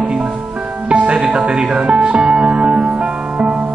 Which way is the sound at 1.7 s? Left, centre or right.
Right.